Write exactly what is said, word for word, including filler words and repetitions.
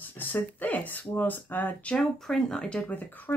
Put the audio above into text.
So this was a gel print that I did with acrylic.